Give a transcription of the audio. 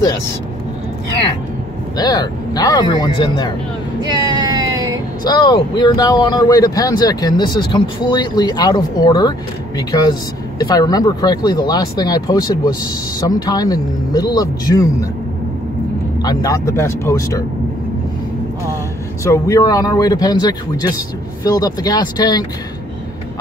This. Yeah. There. Now everyone's in there. Yay! So we are now on our way to Pennsic, and this is completely out of order because if I remember correctly, the last thing I posted was sometime in the middle of June. I'm not the best poster. So we are on our way to Pennsic. We just filled up the gas tank.